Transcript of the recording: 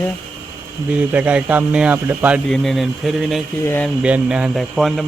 બીજું તો કાંઈ કામ નહીં, આપણે પાડીને એને ફેરવી નાખીએ અને બેનને હંધાય ફોન.